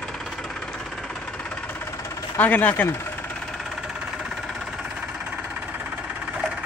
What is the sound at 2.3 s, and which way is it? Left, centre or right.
Speech, left.